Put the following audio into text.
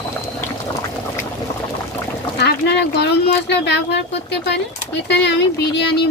আপনারা গরম মশলা ব্যবহার করতে পারেন। এখানে আমি বিরিয়ানি।